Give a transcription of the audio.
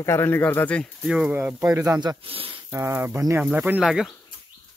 कारणले गर्दा चाहिँ यो पहिरो जान्छ भन्ने हामीलाई पनि लाग्यो।